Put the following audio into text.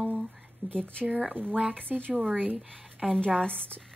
Get your waxy jewelry and just